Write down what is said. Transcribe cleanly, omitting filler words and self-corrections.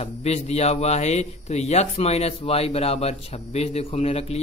26 दिया हुआ है, तो x minus Y बराबर 26 देखो हमने रख लिया।